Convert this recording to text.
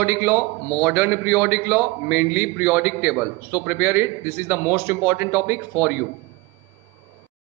Law, modern periodic law, mainly periodic table. So prepare it. This is the most important topic for you.